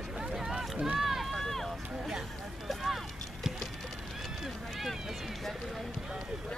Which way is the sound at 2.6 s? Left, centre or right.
Centre.